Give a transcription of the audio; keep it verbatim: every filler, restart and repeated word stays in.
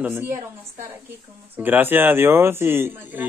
Pusieron a estar aquí con nosotros. Gracias a Dios y, y